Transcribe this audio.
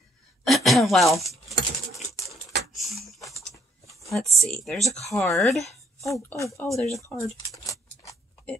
Well, let's see. There's a card. Oh, there's a card. It